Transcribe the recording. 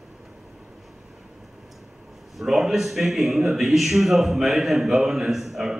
Broadly speaking, the issues of maritime governance are